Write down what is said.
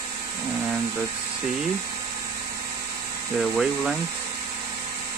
And let's see the wavelength.